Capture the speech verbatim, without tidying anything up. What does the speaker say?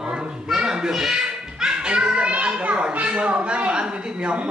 Nó làm được đấy. Anh công nhận là ăn cá gỏi thì không ngon món khác mà ăn cái thịt mèo không.